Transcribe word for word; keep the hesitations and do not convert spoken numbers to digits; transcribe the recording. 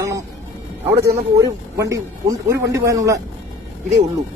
കാരണം അവിടെ ചെന്നപ്പോൾ ഒരു വണ്ടി ഒരു വണ്ടി പോകാനുള്ള ഇതേ ഉള്ളൂ.